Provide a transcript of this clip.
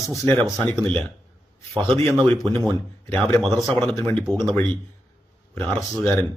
മുസ്ലിയാർ അവസാനിക്കുന്നില്ല. ഫഹദി എന്ന ഒരു പൊന്നുമോൻ രാവിലെ മദ്രസ പഠനത്തിന് വേണ്ടി പോകുന്ന വഴി ഒരു RSSകാരൻ